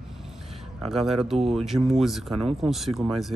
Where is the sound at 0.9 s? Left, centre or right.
Centre.